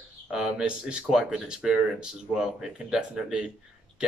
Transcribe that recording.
It's quite good experience as well. It can definitely get